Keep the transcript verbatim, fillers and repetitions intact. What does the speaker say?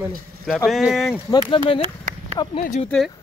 मैंने क्लैपिंग। मतलब मैंने अपने जूते।